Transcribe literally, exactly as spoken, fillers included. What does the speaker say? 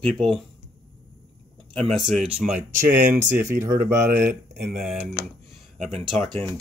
People. I messaged Mike Chin, see if he'd heard about it, and then I've been talking.